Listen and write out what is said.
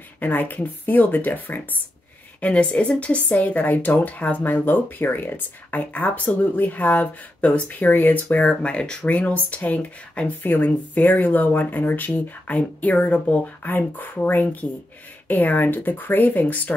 And I can feel the difference. And this isn't to say that I don't have my low periods. I absolutely have those periods where my adrenals tank, I'm feeling very low on energy, I'm irritable, I'm cranky, and the cravings start.